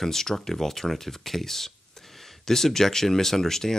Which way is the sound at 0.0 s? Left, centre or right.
Centre.